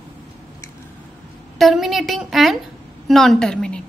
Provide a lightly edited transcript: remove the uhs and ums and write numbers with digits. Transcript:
Terminating and non terminating.